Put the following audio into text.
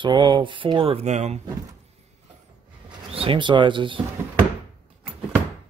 So all four of them, same sizes.